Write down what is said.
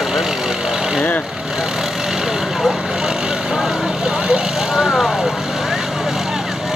Yeah.